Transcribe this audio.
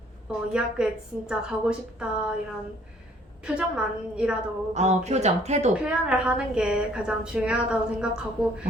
이 학교에 진짜 가고 싶다 이런 표정만이라도 그렇게 표정, 태도. 표현을 하는 게 가장 중요하다고 생각하고.